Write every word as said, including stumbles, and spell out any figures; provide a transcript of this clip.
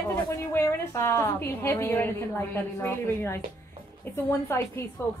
When you're wearing it, it doesn't feel heavy really, or anything like that. It's really, really, really nice. It's a one size piece, folks.